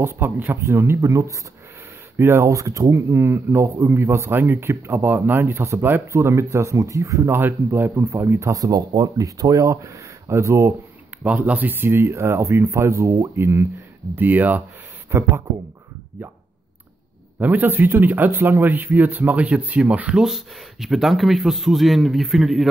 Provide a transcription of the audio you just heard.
Auspacken. Ich habe sie noch nie benutzt. Weder rausgetrunken noch irgendwie was reingekippt. Aber nein, die Tasse bleibt so, damit das Motiv schön erhalten bleibt. Und vor allem die Tasse war auch ordentlich teuer. Also lasse ich sie auf jeden Fall so in der Verpackung. Ja. Damit das Video nicht allzu langweilig wird, mache ich jetzt hier mal Schluss. Ich bedanke mich fürs Zusehen. Wie findet ihr